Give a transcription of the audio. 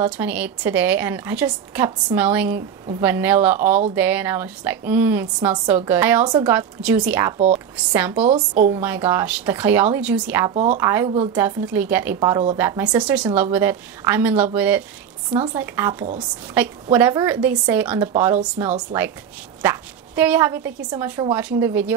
28 today, and I just kept smelling vanilla all day, and I was just like, it smells so good. I also got Juicy Apple samples. Oh my gosh, the Kayali Juicy Apple, I will definitely get a bottle of that. My sister's in love with it. I'm in love with it. It smells like apples. Like whatever they say on the bottle smells like that. There you have it. Thank you so much for watching the video.